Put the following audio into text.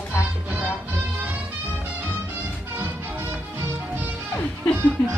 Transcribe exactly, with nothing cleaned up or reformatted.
Package of wrappers.